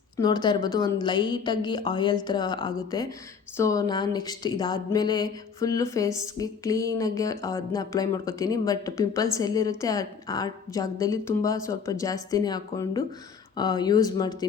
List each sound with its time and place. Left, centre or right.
0.2 s speech: centre